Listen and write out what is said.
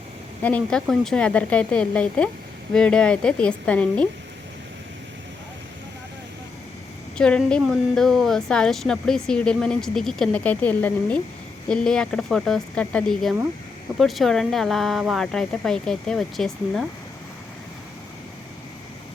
నేను ఇంకా కొంచెం ఎదరికైతే వెళ్ళి అయితే వీడియో అయితే తీస్తానండి. చూడండి, ముందు సారి వచ్చినప్పుడు ఈ సీడీల మీద నుంచి దిగి కిందకైతే వెళ్ళానండి. వెళ్ళి అక్కడ ఫొటోస్ గట్టా దిగాము. ఇప్పుడు చూడండి అలా వాటర్ అయితే పైకి అయితే వచ్చేసిందో.